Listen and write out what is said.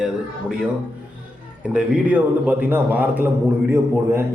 முடியும். இந்த வீடியோ வந்து பார்த்திங்கன்னா வாரத்தில் 3 வீடியோ போடுவேன்.